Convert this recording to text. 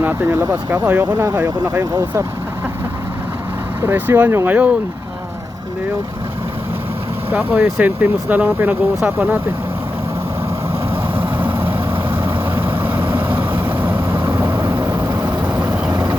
Natin yung labas. Kako, ayoko na kayong kausap. Presyohan nyo ngayon. Hindi yung kako, eh, centimos na lang ang pinag-uusapan natin.